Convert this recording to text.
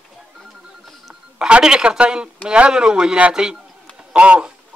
Waxaa dhici karta in magaaladan oo weynaatay oo.